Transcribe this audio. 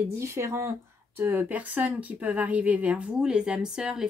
Les différentes personnes qui peuvent arriver vers vous, les âmes sœurs, les